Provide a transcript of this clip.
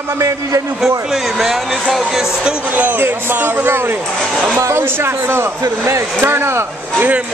My man DJ Newport. Please, man, this hoe get stupid loaded. Get stupid loaded. 4 shots up. To the max. Turn up. You hear me?